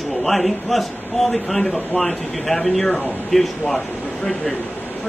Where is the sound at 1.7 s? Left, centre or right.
Left.